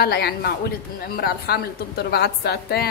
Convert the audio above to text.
هلا يعني معقولة المرأة الحامل تنطر بعد ساعتين؟